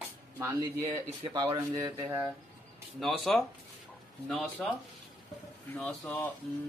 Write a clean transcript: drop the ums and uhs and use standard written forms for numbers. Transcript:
मान लीजिए इसके पावर हम दे देते हैं 900 900 900।